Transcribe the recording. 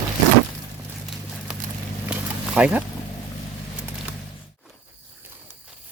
ไปครับ